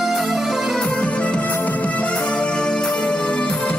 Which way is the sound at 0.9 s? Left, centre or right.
Left.